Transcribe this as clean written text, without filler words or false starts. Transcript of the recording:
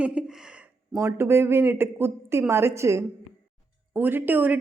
മോട്ടു ബേബീനിട്ട് കുത്തി മറിച്ച് ഉരുട്ടി ഉരുട്ടി.